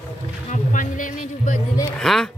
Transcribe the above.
Apa nyelek ni coba jelek? Hah?